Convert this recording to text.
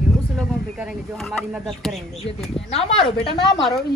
उस लोगों पे करेंगे जो हमारी मदद करेंगे। ये देखें, ना मारो बेटा, ना मारो।